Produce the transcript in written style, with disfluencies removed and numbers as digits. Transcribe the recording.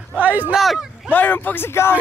Hij is naakt! Myron, pak zijn camera!